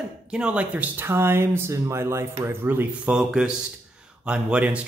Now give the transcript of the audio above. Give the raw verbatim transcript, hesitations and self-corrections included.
You know, like there's times in my life where I've really focused on what instrument.